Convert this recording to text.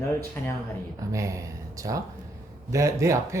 찬양하리이다. 아멘. 자, 내 앞에.